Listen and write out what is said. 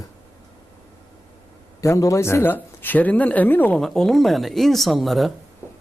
Yani dolayısıyla şerrinden emin olunmayan insanlara.